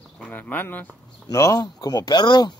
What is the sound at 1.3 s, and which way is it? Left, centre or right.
Speech, left.